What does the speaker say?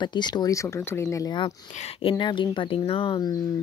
பற்றி ஸ்டோரி சொல்கிறேன்னு சொல்லியிருந்தேன் இல்லையா? என்ன அப்படின்னு பார்த்தீங்கன்னா,